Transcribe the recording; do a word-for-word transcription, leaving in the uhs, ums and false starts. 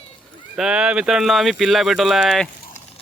तर मित्रांनो, आम्ही पिल्ला पेटवला आहे.